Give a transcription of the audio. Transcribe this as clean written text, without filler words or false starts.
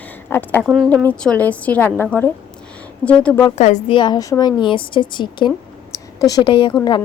আর এখন আমি চলে এসেছি রান্নাঘরে। যেহেতু বর কাজ দিয়ে আসার সময় নিয়ে এসছে চিকেন, তো সেটাই এখন রান্না।